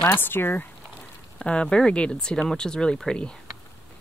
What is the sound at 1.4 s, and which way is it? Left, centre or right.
Speech, centre.